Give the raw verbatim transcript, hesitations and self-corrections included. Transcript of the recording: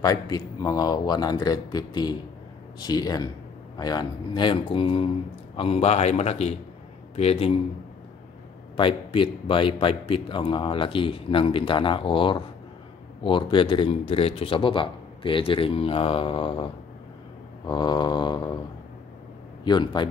five feet, mga one hundred fifty centimeters. Ayan. Ngayon, kung ang bahay malaki, pwedeng five feet by five feet ang uh, laki ng bintana or or pwede ring diretso sa baba, pwede ring uh, uh, yun, five.